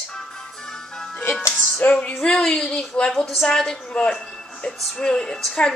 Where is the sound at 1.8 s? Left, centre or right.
Left.